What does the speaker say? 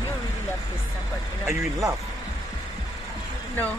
You really love this somebody, you know? Are you in love? No.